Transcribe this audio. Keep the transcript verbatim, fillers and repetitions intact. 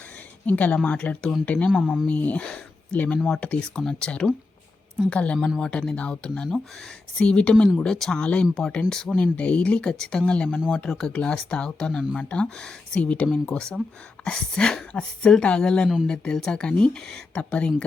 ఇంకా అలా మాట్లాడుతూ ఉంటేనే మా mummy lemon water తీసుకొని వచ్చారు. ఇంకా లెమన్ వాటర్ని తాగుతున్నాను. సి విటమిన్ కూడా చాలా ఇంపార్టెంట్. సో నేను డైలీ ఖచ్చితంగా లెమన్ వాటర్ ఒక గ్లాస్ తాగుతాను అనమాట సి విటమిన్ కోసం. అస్సలు అస్సలు తాగాలని ఉండదు తెలుసా, కానీ తప్పదు ఇంకా.